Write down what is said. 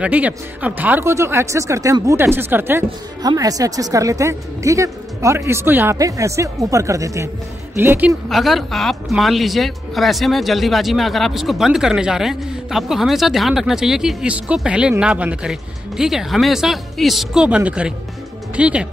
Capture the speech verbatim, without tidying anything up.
ठीक है। अब थार को जो एक्सेस करते हैं, हम बूट एक्सेस करते हैं, हम ऐसे एक्सेस कर लेते हैं, ठीक है, और इसको यहाँ पे ऐसे ऊपर कर देते हैं। लेकिन अगर आप मान लीजिए अब ऐसे में जल्दीबाजी में अगर आप इसको बंद करने जा रहे हैं तो आपको हमेशा ध्यान रखना चाहिए कि इसको पहले ना बंद करें, ठीक है, हमेशा इसको बंद करें, ठीक है।